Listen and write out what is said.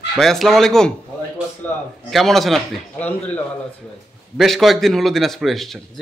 ভাই আসসালামু আলাইকুম। ওয়ালাইকুম আসসালাম। কেমন আছেন আপনি? আলহামদুলিল্লাহ ভালো আছি ভাই। বেশ কয়েকদিন হলো দিনাজপুরে এসেছেন।